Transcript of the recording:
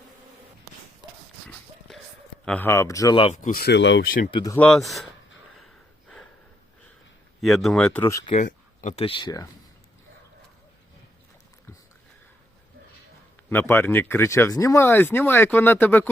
Ага, бджола вкусила, в общем, під глаз. Я думаю, трошки отече. Напарник кричав: "Знімай, знімай, як вона тебе.